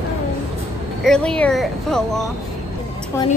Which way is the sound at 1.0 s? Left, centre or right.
Centre.